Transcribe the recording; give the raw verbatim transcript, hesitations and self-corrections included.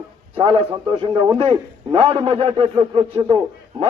చాలా సంతోషంగా ఉంది. నాడు మెజార్టీ ఎట్లా వచ్చిందో.